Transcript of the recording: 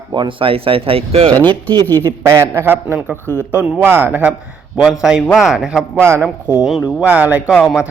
บอนไซไซไทเกอร์ชนิดที่ 48 นะครับ นั่นก็คือต้นว่านะครับบอนไซว่านะครับว่าน้ำโขงหรือว่าอะไรก็เอามา